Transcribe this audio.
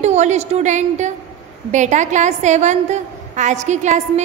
To all student, बेटा class 7th। आज की क्लास में।